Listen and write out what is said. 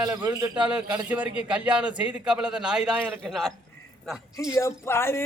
விழுந்துட்டாலும் கடைசி வரைக்கும் கல்யாணம் செய்து கபலத நாய் தான் எனக்கு நாய். பாரு.